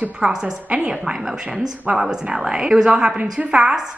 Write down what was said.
To process any of my emotions while I was in LA. It was all happening too fast.